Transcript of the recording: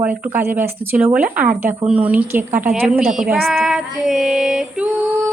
একটু কাজে ব্যস্ত ছিল বলে। আর দেখো ননি কেক কাটার জন্য দেখো ব্যস্ত।